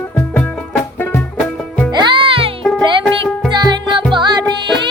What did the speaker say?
এই প্রেমিক চায় না বাড়ি।